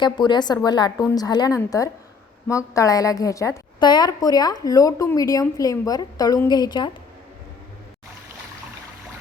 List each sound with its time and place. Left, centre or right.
0.0 s a woman's voice: centre